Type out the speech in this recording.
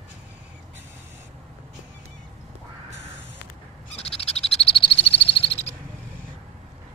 (no speech)